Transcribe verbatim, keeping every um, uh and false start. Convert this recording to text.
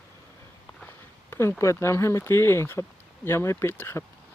เพิ่งเปิดน้ำให้เมื่อกี้เองครับ ยังไม่ปิดครับ